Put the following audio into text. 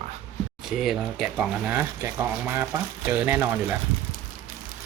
โอเคเราแกะกล่องกันนะ แกะกล่องออกมาปั๊บเจอแน่นอนอยู่แล้ว